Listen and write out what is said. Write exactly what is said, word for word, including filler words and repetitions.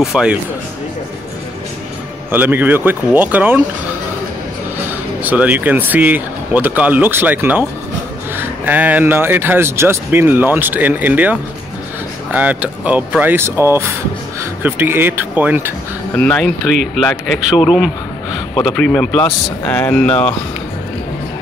Five. Uh, let me give you a quick walk around so that you can see what the car looks like now. And uh, it has just been launched in India at a price of fifty-eight point nine three lakh ex-showroom for the Premium Plus, and uh,